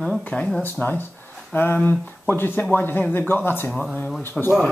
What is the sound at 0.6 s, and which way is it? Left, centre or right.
Speech, left.